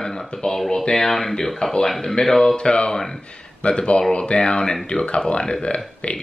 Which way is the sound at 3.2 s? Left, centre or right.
Left.